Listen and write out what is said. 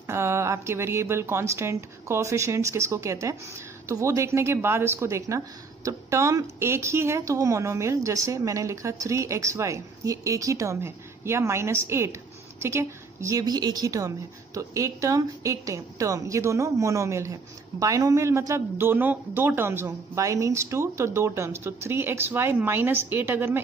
आपके variable, constant, coefficients किसको कहते हैं, तो वो देखने के बाद इसको देखना। तो टर्म एक ही है तो वो मोनोमियल, जैसे मैंने लिखा 3xy, ये एक ही टर्म है, या -8, ठीक है, ये भी एक ही टर्म है। तो एक टर्म एक टर्म, ये दोनों मोनोमियल है। बाइनोमियल मतलब दोनों दो टर्म्स हों, by means to, तो दो टर्म्स, तो 3xy - 8 अगर मैं